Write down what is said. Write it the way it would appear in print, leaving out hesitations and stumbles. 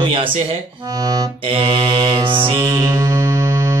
तो यहां से है ए सी।